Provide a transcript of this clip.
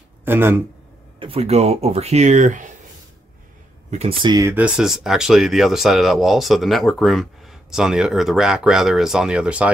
And then if we go over here, we can see this is actually the other side of that wall. So the network room is on the, or the rack rather, is on the other side.